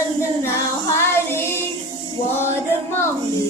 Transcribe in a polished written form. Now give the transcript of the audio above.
的脑海里，我的梦里。